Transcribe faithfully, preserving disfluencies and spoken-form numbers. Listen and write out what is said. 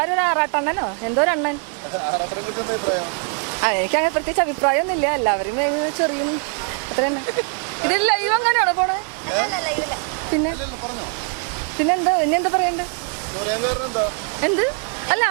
ഒരു ആറാട്ടണ്ണനോ എന്തോ ഒരു അണ്ണൻ. ആറാട്ടനെ കുറിച്ച് എന്താ അഭിപ്രായം? ആ, എനിക്കങ്ങനെ പ്രത്യേകിച്ച് അഭിപ്രായമൊന്നുമില്ല. എല്ലാവരും ചെറിയ അത്ര തന്നെ. ഇത് ലൈവ് അങ്ങനെയാണോ പോണേ? പിന്നെ പിന്നെ എന്താ, ഇനി എന്താ പറയണ്ടേ? പറയാൻ കാരണം എന്താ? എന്ത് അല്ല.